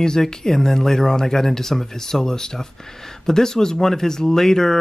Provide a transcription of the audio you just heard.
Music, and then later on I got into some of his solo stuff. But this was one of his later